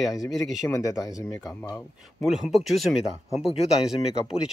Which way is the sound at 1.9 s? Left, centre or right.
Centre.